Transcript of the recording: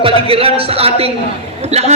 Kapaligiran sa ating lahat.